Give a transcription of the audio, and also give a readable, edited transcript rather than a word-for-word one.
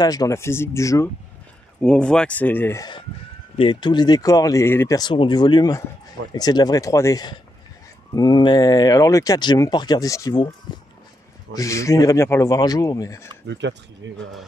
Dans la physique du jeu, où on voit que tous les décors, les persos ont du volume et que c'est de la vraie 3D. Mais alors le 4, j'ai même pas regardé ce qu'il vaut. Je finirai bien par le voir un jour, mais. Le 4, il est.